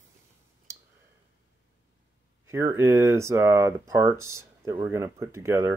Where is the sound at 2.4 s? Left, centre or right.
Centre.